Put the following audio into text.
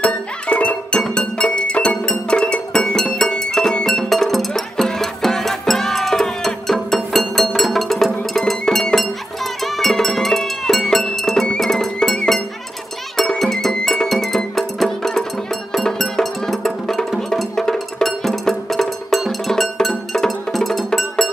(no speech)